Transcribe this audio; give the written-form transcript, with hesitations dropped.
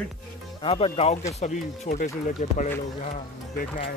यहाँ पर गांव के सभी छोटे से लेकर बड़े लोग यहाँ देखना आए।